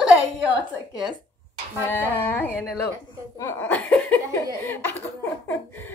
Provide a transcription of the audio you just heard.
Lah iya, sik, guys. Nah, ngene lho. Cahaya.